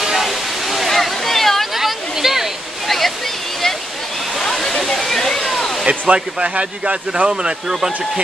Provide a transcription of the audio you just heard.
They are the ones dirt. I guess they eat anything. It's like if I had you guys at home and I threw a bunch of